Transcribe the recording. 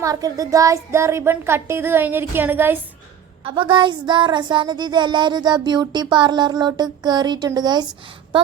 മറക്കരുത് guys. The ribbon cut ചെയ്ത് കഴിഞ്ഞിരിക്കുകയാണ് ഗായ്സ്. അപ്പോൾ ഗായ്സ്, ദാ റസാന ദീദി എല്ലാവരും ദാ ബ്യൂട്ടി പാർലറിലോട്ട് കയറിയിട്ടുണ്ട് ഗായ്സ്. അപ്പം.